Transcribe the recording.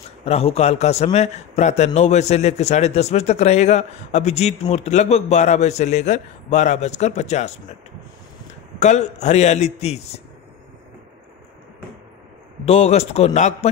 राहु काल का समय प्रातः 9 बजे से लेकर 10:30 बजे तक रहेगा। अभिजीत मुहूर्त लगभग 12 बजे से लेकर 12:50। कल हरियाली तीज 2 अगस्त को नागपंचमी।